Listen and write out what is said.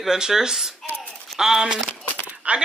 Adventures. I